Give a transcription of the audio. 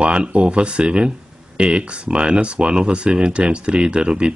1 over 7 x minus 1 over 7 times 3, that will be